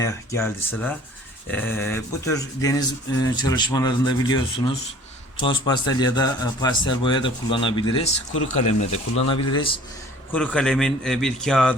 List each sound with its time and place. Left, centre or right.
0.0 s speech: centre
10.3 s a man's voice: centre